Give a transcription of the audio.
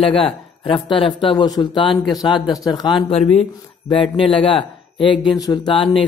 लगा। रफ्ता रफ्ता वो सुल्तान के साथ दस्तरखान पर भी बैठने लगा। एक दिन सुल्तान ने।